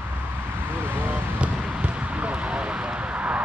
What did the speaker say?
Beautiful.